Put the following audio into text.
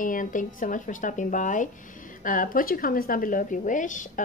And thank you so much for stopping by. Post your comments down below if you wish.